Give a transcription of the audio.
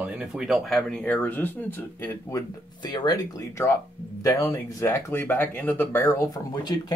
And if we don't have any air resistance, it would theoretically drop down exactly back into the barrel from which it came.